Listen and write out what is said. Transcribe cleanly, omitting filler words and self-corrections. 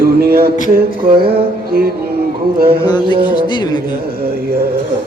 দুনিয়াতে কয়েকদিন ঘুরাইয়া। দিয়ে দিবে নাকি? ফিরাইয়া।